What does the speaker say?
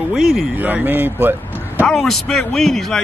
Weenie. You know what I mean? But I don't respect weenies. Like,